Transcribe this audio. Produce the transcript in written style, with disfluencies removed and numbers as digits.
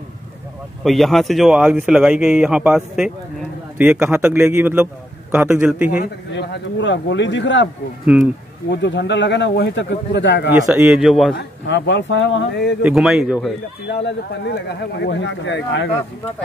और यहाँ से जो आग जैसे लगाई गई यहाँ पास से, तो ये कहाँ तक लेगी, मतलब कहाँ तक जलती है? ये पूरा गोली दिख रहा है आपको, वो जो झंडा लगा ना वहीं तक पूरा जाएगा। ये जो वहाँ, हाँ बल्ब है वहाँ, ये घुमाई जो है पीला वाला जो पन्नी लगा है वहीं तक आएगा।